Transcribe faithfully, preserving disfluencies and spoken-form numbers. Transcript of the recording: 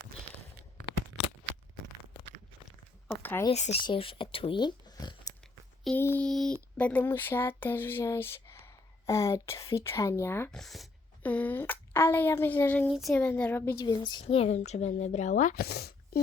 Ok, jesteście już etui. I będę musiała też wziąć e, ćwiczenia. Mm, ale ja myślę, że nic nie będę robić, więc nie wiem, czy będę brała.